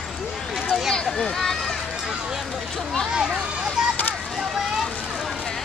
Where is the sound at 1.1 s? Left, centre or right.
Centre.